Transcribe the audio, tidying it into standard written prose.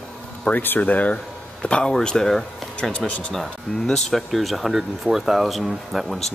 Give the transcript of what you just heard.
Brakes are there, the power is there, transmission's not. And this Vector's 104,000, that one's